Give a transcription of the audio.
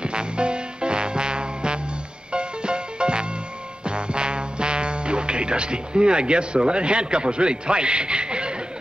You okay, Dusty? Yeah, I guess so. That handcuff was really tight.